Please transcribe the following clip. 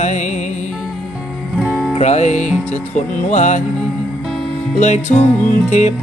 ใครจะทนไหว เลยทุ่มเท